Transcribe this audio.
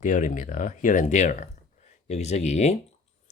There입니다. Here and there. 여기저기.